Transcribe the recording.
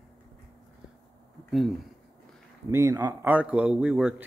And me and Arquo, we worked